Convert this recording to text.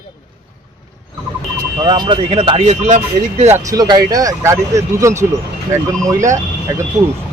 ধরো আমরা এখানে দাঁড়িয়েছিলাম, এদিক দিয়ে যাচ্ছিল গাড়িটা, গাড়িতে দুজন ছিল, একজন মহিলা একজন পুরুষ।